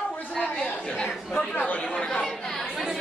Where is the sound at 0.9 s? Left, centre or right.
Centre.